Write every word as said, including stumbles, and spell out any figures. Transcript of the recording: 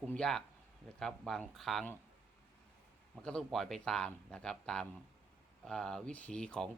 คุมยากนะครับ บางครั้ง มันก็ต้องปล่อยไปตามนะครับ ตาม วิถีของ